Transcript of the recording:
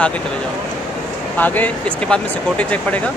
आगे चले जाओ। आगे इसके बाद में सिक्योरिटी चेक पड़ेगा।